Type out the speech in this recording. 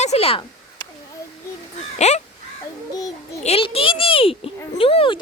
ക്ലാസ്സിലാ? LKG.